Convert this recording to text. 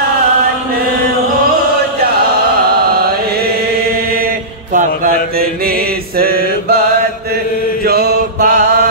हो जाए, फ़क़त निस्बत जो।